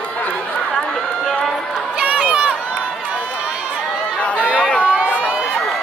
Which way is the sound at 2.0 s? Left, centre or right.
Right.